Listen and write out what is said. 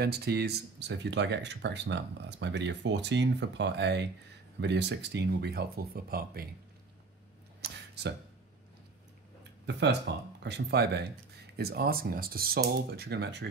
Identities. So if you'd like extra practice on that, that's my video 14 for part A, and video 16 will be helpful for part B. So the first part, question 5a, is asking us to solve a trigonometric